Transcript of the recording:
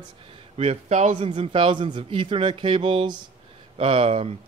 We have thousands and thousands of Ethernet cables.